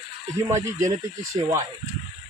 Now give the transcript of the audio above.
ही माझी जनतेची सेवा आहे.